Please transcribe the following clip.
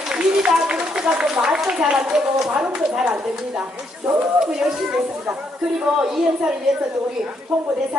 입이 다 그렇게 갖고 말도 잘 안 되고 발음도 잘 안 됩니다. 너무 열심히 했습니다. 그리고 이 행사를 위해서도 우리 홍보대사.